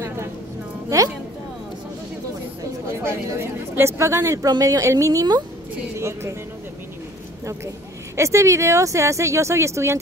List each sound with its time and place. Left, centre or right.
0.8 s a woman's voice: right
2.9 s a woman's voice: right
8.2 s speech: right